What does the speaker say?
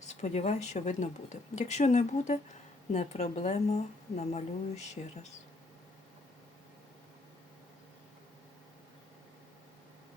Сподіваюся, що видно буде. Якщо не буде, не проблема, намалюю ще раз.